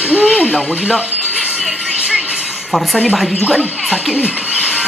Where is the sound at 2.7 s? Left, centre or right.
Centre.